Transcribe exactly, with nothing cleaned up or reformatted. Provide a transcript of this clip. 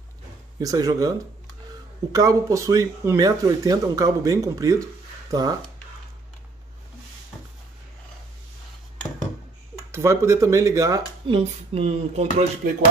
E sair jogando. O cabo possui um metro e oitenta, um cabo bem comprido, tá? Tu vai poder também ligar num, num controle de Play quatro.